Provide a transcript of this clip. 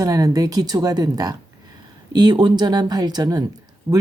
데 기초가 된다. 이 온전한 발전은